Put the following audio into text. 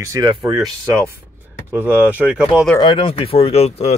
You see that for yourself. So let's show you a couple other items before we go